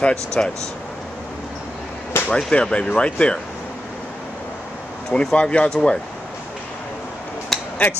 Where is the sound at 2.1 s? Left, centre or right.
Left.